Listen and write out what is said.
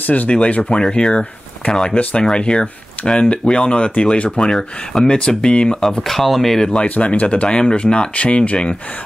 This is the laser pointer here, kind of like this thing right here. And we all know that the laser pointer emits a beam of collimated light, so that means that the diameter is not changing.